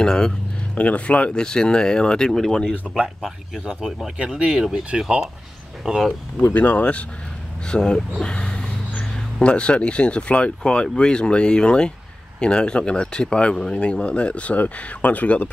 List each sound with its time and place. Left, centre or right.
0.0 s speech: centre
0.7 s speech: left
1.4 s speech: centre
3.2 s a man's voice: centre
4.2 s speech: right
5.9 s a man's voice: centre
6.4 s speech: left